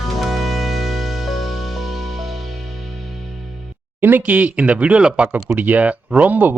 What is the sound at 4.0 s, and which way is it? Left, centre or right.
Speech, right.